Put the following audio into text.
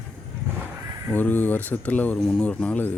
ஒரு வருஷத்தில் ஒரு 300 நாள்.